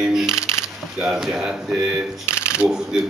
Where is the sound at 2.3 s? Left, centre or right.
Left.